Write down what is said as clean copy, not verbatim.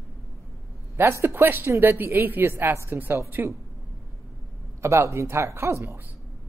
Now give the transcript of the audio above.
That's the question that the atheist asks himself too, about the entire cosmos.